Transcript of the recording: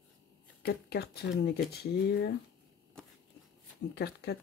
4 cartes négatives. Une carte 4.